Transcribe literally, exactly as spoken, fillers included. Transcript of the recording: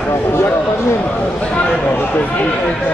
Jak pamiętasz?